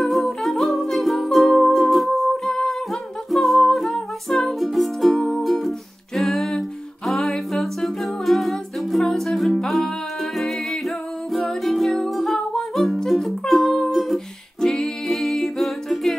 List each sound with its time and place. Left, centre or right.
0.0 s music: centre
7.1 s humming: centre
10.3 s music: centre